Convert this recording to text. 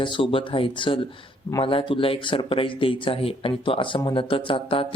सोबत आहे, चल मला तुला एक सरप्राईज द्यायचं आहे. आणि तो असं म्हणतच आता.